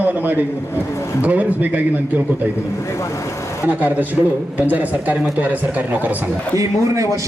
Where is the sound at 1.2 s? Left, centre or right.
Right.